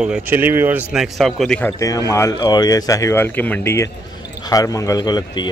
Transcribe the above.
हो गया। चलिए व्यूअर्स, नेक्स्ट आपको दिखाते हैं माल। और ये साहिवाल की मंडी है, हर मंगल को लगती है।